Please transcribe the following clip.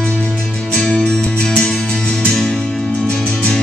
(no speech)